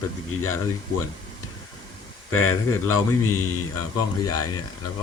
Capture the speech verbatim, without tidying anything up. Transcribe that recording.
ปฏิกิริยาเท่าที่ควร แต่ถ้าเกิดเราไม่มีกล้องขยายเนี่ยเราก็